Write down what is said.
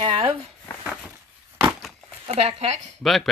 Have a backpack.